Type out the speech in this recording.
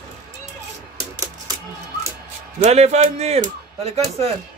Dale, Fafnir. Dale, cáncer.